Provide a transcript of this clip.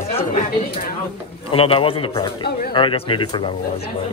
Well, no, that wasn't the practice. Oh, really? Or I guess maybe for them it was. But.